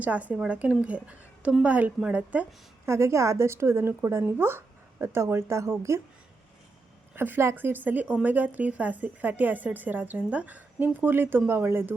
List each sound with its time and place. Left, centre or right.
0.0 s a woman's voice: centre
2.8 s a woman's voice: right
7.2 s speech: right